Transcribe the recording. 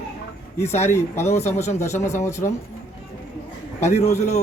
ఈసారి 10వ సంవత్సరం, దశమ సంవత్సరం 10 రోజులు.